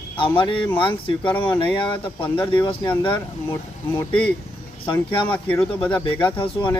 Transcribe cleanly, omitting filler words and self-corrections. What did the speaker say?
અમારી માંગ સ્વીકારવામાં નહીં આવે તો 15 દિવસની અંદર મોટી સંખ્યામાં ખેડૂતો બધા ભેગા થશું અને.